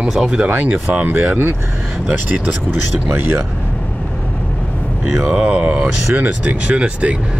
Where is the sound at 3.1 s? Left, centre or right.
Right.